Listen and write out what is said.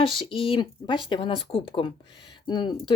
І бачите, вона з кубком.